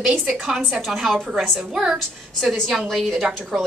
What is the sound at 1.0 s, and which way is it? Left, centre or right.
Speech, centre.